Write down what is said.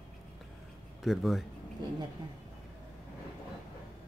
Tuyệt vời. Nhật này.